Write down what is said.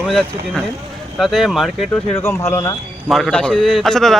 কমে যাচ্ছে দিন দিন, তাতে মার্কেটও সেরকম ভালো না। মার্কেট। চাষিদের আচ্ছা দাদা।